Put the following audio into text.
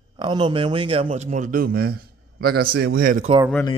I don't know, man. We ain't got much more to do, man. Like I said, we had the car running.